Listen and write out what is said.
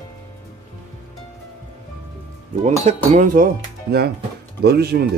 요거는 색 보면서 그냥 넣어주시면 돼요.